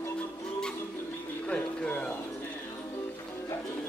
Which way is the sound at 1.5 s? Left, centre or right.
Centre.